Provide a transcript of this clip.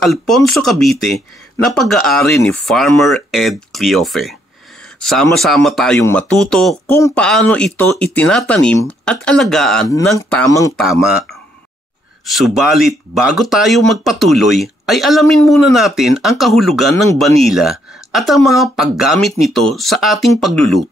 Alfonso, Cavite na pag-aari ni Farmer Ed Cleofe. Sama-sama tayong matuto kung paano ito itinatanim at alagaan ng tamang-tama. Subalit bago tayo magpatuloy ay alamin muna natin ang kahulugan ng vanilla at ang mga paggamit nito sa ating pagluluto.